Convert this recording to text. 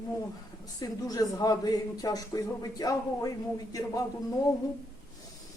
Син дуже згадує, він тяжко його витягував, йому відірвало ногу.